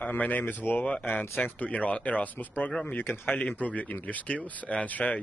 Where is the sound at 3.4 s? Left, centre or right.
Left.